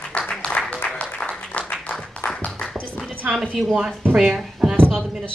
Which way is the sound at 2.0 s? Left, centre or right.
Left.